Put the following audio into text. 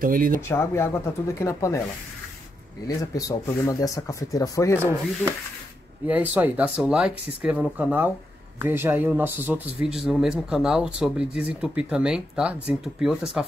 Então ele não tinha água e a água tá tudo aqui na panela. Beleza, pessoal? O problema dessa cafeteira foi resolvido. E é isso aí. Dá seu like, se inscreva no canal. Veja aí os nossos outros vídeos no mesmo canal sobre desentupir também, tá? Desentupir outras cafeteiras.